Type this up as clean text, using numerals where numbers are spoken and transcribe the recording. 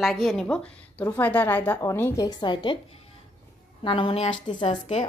লাগিয়ে নিব। তো রুফায়দা রায়দা অনেক এক্সাইটেড, নানুমণি আসতেছে আজকে।